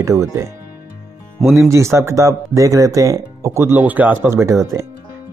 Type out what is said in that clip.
बैठे हुए थे। मुनीम जी हिसाब किताब देख रहे थे और कुछ लोग उसके आसपास बैठे हुए थे।